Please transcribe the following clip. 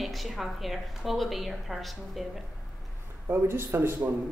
Makes you have here, what would be your personal favourite? Well, we just finished one.